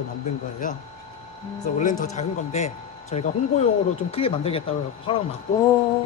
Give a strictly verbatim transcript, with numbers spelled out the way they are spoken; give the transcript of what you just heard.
만든 거예요. 그래서 원래는 더 작은 건데 저희가 홍보용으로 좀 크게 만들겠다고 허락 받고. 오.